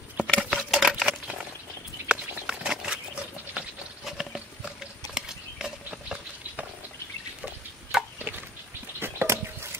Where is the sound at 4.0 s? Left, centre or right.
Centre.